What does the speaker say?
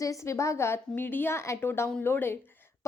विभागात media auto downloaded.